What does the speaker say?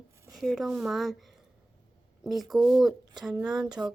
실력만 믿고 잘난 척.